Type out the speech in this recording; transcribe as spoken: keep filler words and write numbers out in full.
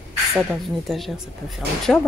Ça, dans une étagère, ça peut faire le job.